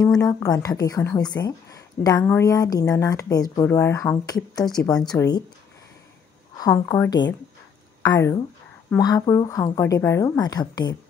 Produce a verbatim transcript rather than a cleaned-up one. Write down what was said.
মূলক গ্ৰন্থকেইখন হৈছে ডাঙৰীয়া দীননাথ বেজবৰুৱাৰ সংক্ষিপ্ত জীৱন চৰিত, শংকৰদেৱ আৰু মহাপুৰুষ শংকৰদেৱ আৰু মাধৱদেৱ।